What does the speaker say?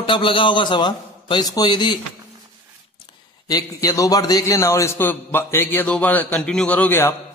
Tough लगा होगा सवाल, पर इसको यदि एक या दो बार देख लेना और इसको एक या दो बार कंटिन्यू करोगे आप।